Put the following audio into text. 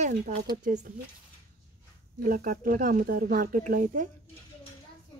ఎంత ఆకు వచ్చేసింది. ఇలా కట్టలుగా అమ్ముతారు మార్కెట్లో అయితే.